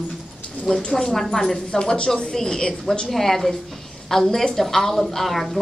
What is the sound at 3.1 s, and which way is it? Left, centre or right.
A woman's voice, centre.